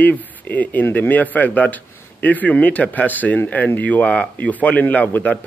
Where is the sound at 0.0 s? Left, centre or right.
Left.